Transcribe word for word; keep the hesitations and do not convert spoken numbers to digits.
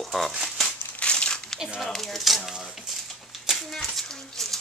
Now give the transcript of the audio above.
Huh? It's a little weird. It's not. It's not squinky.